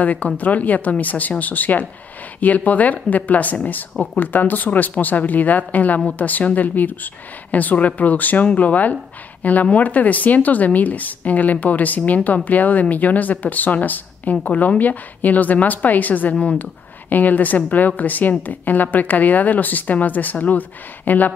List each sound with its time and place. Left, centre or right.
0.0 s speech: left